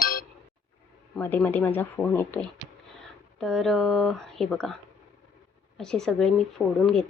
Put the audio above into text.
मध्ये मध्ये माझा फोन येतो आहे. तर हे बघा, असे सगळे मी फोडून घेते.